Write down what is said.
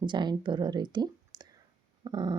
Joint ಬರೋ ರೀತಿ.